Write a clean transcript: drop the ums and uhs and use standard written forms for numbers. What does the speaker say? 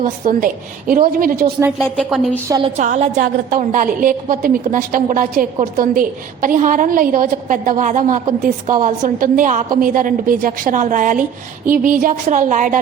వస్తుంది. ఈరోజు మీరు చూసినట్లయితే కొన్ని విషయాల్లో చాలా జాగ్రత్త ఉండాలి, లేకపోతే మీకు నష్టం కూడా చేకూరుతుంది. పరిహారంలో ఈరోజు ఒక పెద్ద బాదం ఆకును తీసుకోవాల్సి ఉంటుంది. ఆకు మీద 2 బీజాక్షరాలు రాయాలి. ఈ బీజాక్షరాలు రాయడం.